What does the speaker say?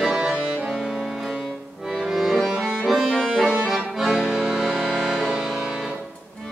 (no speech)